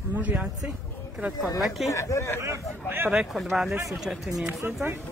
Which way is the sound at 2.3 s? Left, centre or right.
Right.